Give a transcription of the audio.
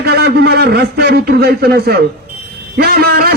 काळात तुम्हाला रस्त्यावर उतरू जायचं नसल, या महाराष्ट्र.